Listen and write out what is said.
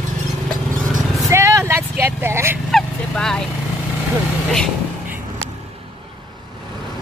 So let's get there. Say bye.